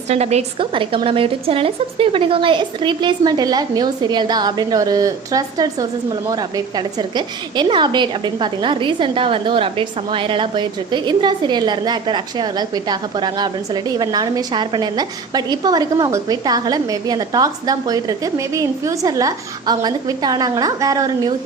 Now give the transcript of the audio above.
Instant அப்டேட்ஸ்க்கு மறக்காம நம்ம YouTube சேனலை சப்ஸ்கிரைப் பண்ணிக்கோங்க. எஸ், ரீப்ளேஸ்மெண்ட் இல்லை, நியூ சீரியல் தான் அப்படின்ற ஒரு ட்ரஸ்டட் சோர்சஸ் மூலமாக ஒரு அப்டேட் கிடச்சிருக்கு. என்ன அப்டேட் அப்படின்னு பார்த்தீங்கன்னா, ரீசெண்டாக வந்து ஒரு அப்டேட் செம்ம வைரலாக போயிட்டு இருக்கு. இந்திரா சீரியல்ல இருந்து ஆக்டர் அக்ஷய் அவர்கள் குவிட் ஆக போகிறாங்க அப்படின்னு சொல்லிட்டு ஈவன் நானுமே ஷேர் பண்ணியிருந்தேன். பட் இப்போ வரைக்கும் அவங்க குவிட் ஆகலை. மேபி அந்த டாக்ஸ் தான் போயிட்டு இருக்கு. மேபி இன் ஃபியூச்சரில் அவங்க வந்து குவிட் ஆனாங்கன்னா வேற ஒரு நியூ